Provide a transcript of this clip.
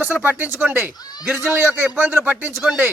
సమస్యలు పట్టించుకోండి, గిరిజనుల యొక్క ఇబ్బందులు పట్టించుకోండి.